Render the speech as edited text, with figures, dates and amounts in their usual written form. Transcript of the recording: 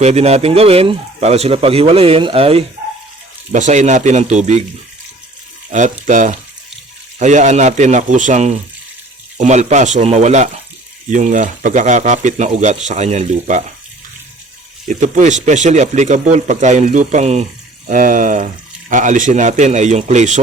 Pwede natin gawin para sila paghiwalayin ay basahin natin ng tubig at hayaan natin na kusang umalpas o mawala yung pagkakakapit ng ugat sa kanyang lupa. Ito po especially applicable pagka yung lupang aalisin natin ay yung clay soil.